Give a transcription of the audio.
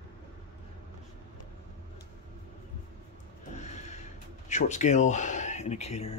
Short scale indicator.